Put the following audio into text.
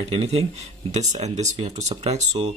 Anything, this and this we have to subtract. So